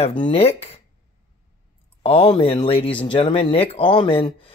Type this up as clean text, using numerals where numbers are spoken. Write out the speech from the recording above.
Have Nick Allman, ladies and gentlemen. Nick Allman.